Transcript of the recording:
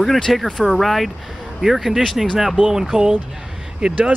We're going to take her for a ride. The air conditioning's not blowing cold. It does.